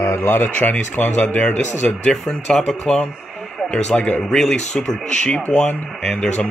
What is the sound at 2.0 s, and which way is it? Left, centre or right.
Speech, centre.